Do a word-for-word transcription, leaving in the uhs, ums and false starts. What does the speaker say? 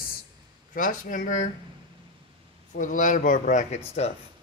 Cross member for the ladder bar bracket stuff.